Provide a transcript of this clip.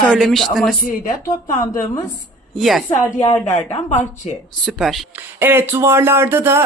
Söylemiştiniz. Amacıyla toplandığımız Yer. güzel yerlerden bahçe. Süper. Evet, duvarlarda da